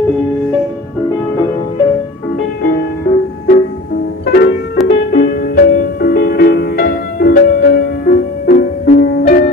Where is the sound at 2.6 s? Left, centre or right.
Left.